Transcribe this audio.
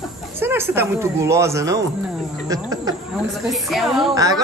Será que você tá muito gulosa, não? Não, é um especial. Agora